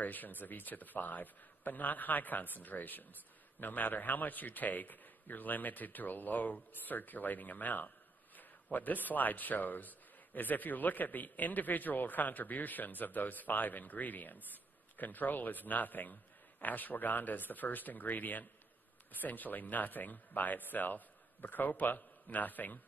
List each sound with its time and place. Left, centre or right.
0.0 s a man's voice: left